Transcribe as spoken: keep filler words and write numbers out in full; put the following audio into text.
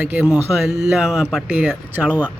മുഖമെല്ലാം പട്ടിയുടെ ചളവാ.